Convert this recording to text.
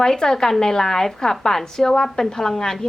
ไว้เจอกันในไลฟ์ค่ะ ป่านเชื่อว่าเป็นพลังงานที่